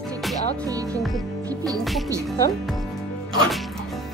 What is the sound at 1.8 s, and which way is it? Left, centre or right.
Speech, centre.